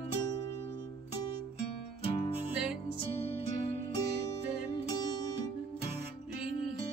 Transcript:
내 심정 그대를 위해.